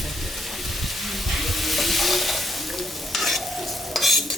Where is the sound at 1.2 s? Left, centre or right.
Centre.